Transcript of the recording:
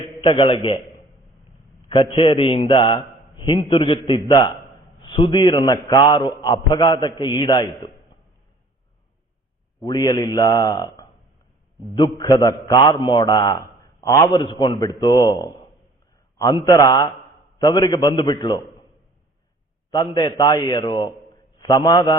ಕೆಟ್ಟಗಳಿಗೆ ಕಚೇರಿಯಿಂದ ಹಿಂತಿರುಗುತ್ತಿದ್ದ ಸುಧೀರನ ಕಾರು ಅಪಘಾತಕ್ಕೆ ಈಡಾಯಿತು. ಉಳಿಯಲಿಲ್ಲ. ದುಃಖದ ಕಾರ್ಮೋಡ ಆವರಿಸಿಕೊಂಡ್ಬಿಡ್ತು. ಅಂತರ ತವರಿಗೆ ಬಂದುಬಿಟ್ಲು. ತಂದೆ ತಾಯಿಯರು ಸಮಾಧಾನ.